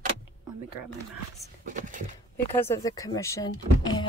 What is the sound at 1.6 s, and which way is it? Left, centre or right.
Speech, right.